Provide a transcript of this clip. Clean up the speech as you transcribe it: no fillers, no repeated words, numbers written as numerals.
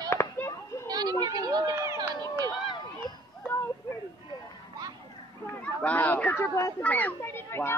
Not if you're gonna look at the sun, you can't. It's so pretty here. Wow. Put your glasses on. Wow.